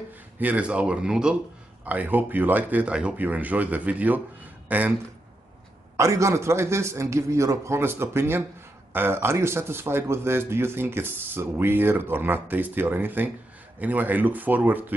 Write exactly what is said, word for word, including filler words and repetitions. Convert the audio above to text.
Here is our noodle. I hope you liked it. I hope you enjoyed the video. And are you gonna try this and give me your honest opinion? Uh, are you satisfied with this? Do you think it's weird or not tasty or anything? Anyway, I look forward to